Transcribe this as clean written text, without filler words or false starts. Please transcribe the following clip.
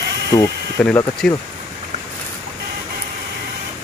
Tuh, ikan nila kecil.